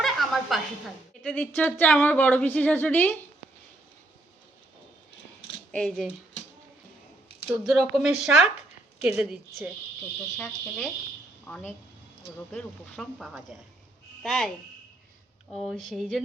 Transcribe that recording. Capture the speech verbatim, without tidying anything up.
আমার পাশে থাকবে। এটা দিচ্ছে হচ্ছে আমার বড় পিসি শাশুড়ি। এই যে চোদ্দ রকমের শাক কেটে দিচ্ছে। চোদ্দ শাক খেলে অনেক রোগের উপশম পাওয়া যায়। তাই? ও, সেই জন্য।